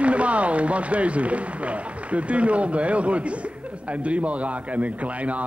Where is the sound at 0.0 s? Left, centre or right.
Right.